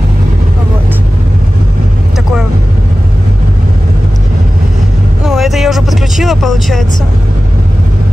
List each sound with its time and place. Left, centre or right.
5.2 s vehicle: centre